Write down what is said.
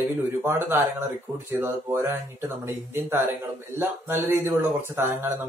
നിലവിൽ ഒരുപാട് താരങ്ങളെ റിക്രൂട്ട് ചെയ്തു. അത് പോരാഞ്ഞിട്ട് നമ്മുടെ ഇന്ത്യൻ താരങ്ങളും എല്ലാം നല്ല രീതിയിലുള്ള കുറച്ച് താരങ്ങളെ.